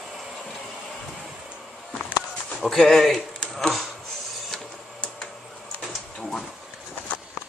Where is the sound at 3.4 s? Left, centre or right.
Centre.